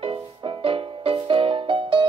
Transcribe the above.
(no speech)